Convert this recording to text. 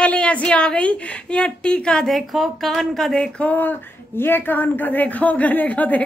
पहले ऐसी आ गई, यहाँ टीका देखो, कान का देखो, ये कान का देखो, गले का देखो।